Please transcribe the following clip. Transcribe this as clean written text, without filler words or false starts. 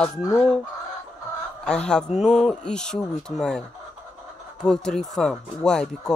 I have no issue with my poultry farm. Why? Because